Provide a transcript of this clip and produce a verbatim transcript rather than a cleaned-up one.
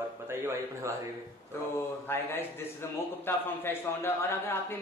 बताइए भाई अपने बारे में। तो hi guys, this is Amogh Gupta from Fresh Founder. और अगर आपने